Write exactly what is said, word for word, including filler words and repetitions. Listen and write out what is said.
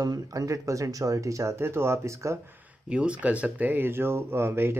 Hundred percent surety चाहते हैं तो आप इसका यूज़ कर सकते हैं। ये जो वेजिटेबल।